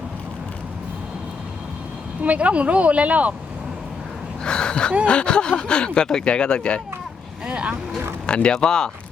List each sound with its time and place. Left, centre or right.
2.2 s speech: right
4.4 s speech: centre
7.4 s speech: centre
8.3 s speech: centre